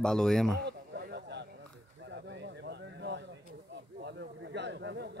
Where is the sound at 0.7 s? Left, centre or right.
Right.